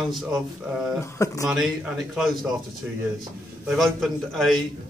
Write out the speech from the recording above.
Of money, and it closed after 2 years. They've opened a